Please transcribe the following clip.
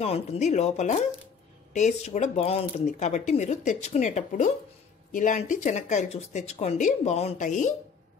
ఉంటుంది, లోపల టేస్ట్ కూడా బాగుంటుంది. కాబట్టి మీరు తెచ్చుకునేటప్పుడు ఇలాంటి చెనక్కాయలు చూసి తెచ్చుకోండి, బాగుంటాయి.